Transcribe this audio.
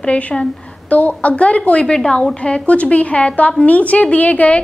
Preparation. तो अगर कोई भी डाउट है, कुछ भी है, तो आप नीचे दिए गए